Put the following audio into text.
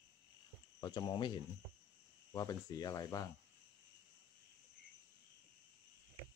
เราจะมองไม่เห็น ว่าเป็นสีอะไรบ้าง